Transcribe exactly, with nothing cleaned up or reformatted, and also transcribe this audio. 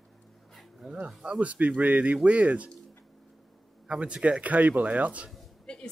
Ah, that must be really weird, having to get a cable out. It is.